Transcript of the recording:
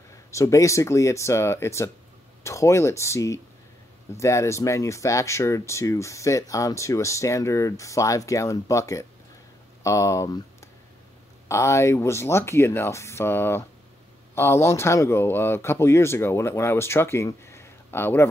So basically, it's a toilet seat that is manufactured to fit onto a standard 5-gallon bucket. I was lucky enough a long time ago, a couple years ago, when I was trucking, whatever.